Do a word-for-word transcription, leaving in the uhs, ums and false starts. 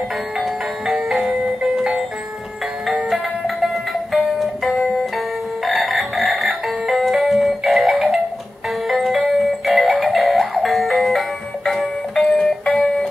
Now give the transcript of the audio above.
(no speech)